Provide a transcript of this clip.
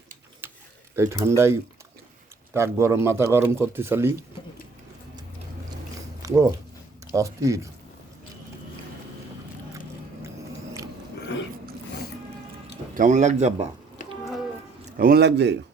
এই ঠান্ডায় টাক গরম, মাথা গরম করতে চালি। ও অস্থির। কেমন লাগছে আব্বা? কেমন লাগছে?